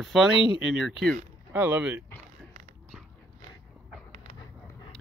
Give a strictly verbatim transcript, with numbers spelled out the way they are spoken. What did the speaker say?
Funny and you're cute. I love it.